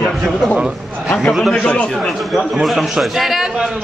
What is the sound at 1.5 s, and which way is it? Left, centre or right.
Speech, centre.